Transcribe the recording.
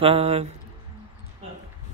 5.